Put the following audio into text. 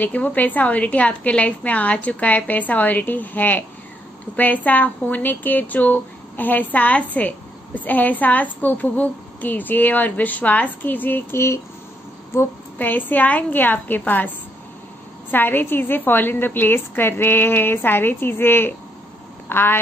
लेकिन वो पैसा ऑलरेडी आपके लाइफ में आ चुका है, पैसा ऑलरेडी है। तो पैसा होने के जो एहसास है, उस एहसास को उपभोग कीजिए और विश्वास कीजिए कि वो पैसे आएंगे आपके पास। सारी चीज़ें fall in the place कर रहे हैं, सारी चीज़ें आ।